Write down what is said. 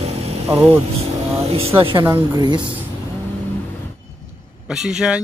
Rhodes. Isla siya ng Greece. Pasensya.